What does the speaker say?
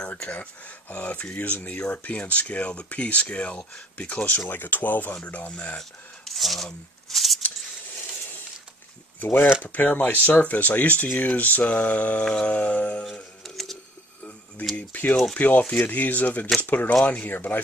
America. If you're using the European scale, the P scale, be closer to like a 1200 on that. The way I prepare my surface, I used to use the peel off the adhesive and just put it on here, but I